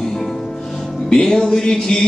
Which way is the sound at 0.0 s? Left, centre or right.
Centre.